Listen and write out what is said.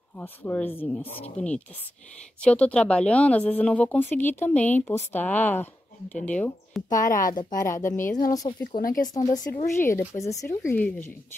Ó as florzinhas, que bonitas. Se eu tô trabalhando, às vezes eu não vou conseguir também postar, entendeu? Parada, parada mesmo, ela só ficou na questão da cirurgia, depois da cirurgia, gente.